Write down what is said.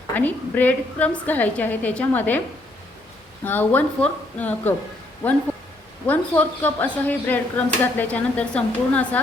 आणि bread crumbs घालायचे आहे त्याच्यामध्ये 1/4 cup, 1/4 cup असं हे ब्रेड क्रम्स घातल्याच्या नंतर संपूर्ण असा.